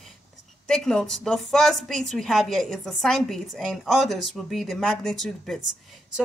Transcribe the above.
Take note, the first bit we have here is the sign bit and others will be the magnitude bits. So